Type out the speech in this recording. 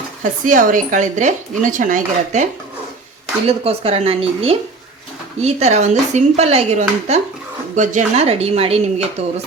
ಹಸಿ ಅವರೆಕಾಳಿದ್ರೆ ಇನ್ನೂ ಚೆನ್ನಾಗಿರತ್ತೆ. ಇಲ್ಲದಕ್ಕೋಸ್ಕರ ನಾನಿಲ್ಲಿ ಈ ಥರ ಒಂದು ಸಿಂಪಲ್ ಆಗಿರುವಂಥ ಗೊಜ್ಜನ್ನು ರೆಡಿ ಮಾಡಿ ನಿಮಗೆ ತೋರಿಸ್ತೀನಿ.